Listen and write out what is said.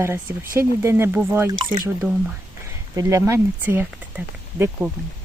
Зараз я взагалі ніде не буваю, сижу вдома. То для мене це як то так диковинка.